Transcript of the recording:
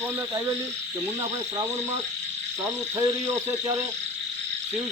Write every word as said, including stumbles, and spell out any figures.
Comment આવેલી કે મુન્નાભાઈ, શ્રાવણ માસ ચાલુ થઈ રહ્યો છે ત્યારે શિવ.